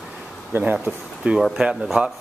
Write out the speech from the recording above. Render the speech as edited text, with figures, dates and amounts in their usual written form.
We're going to have to do our patented hot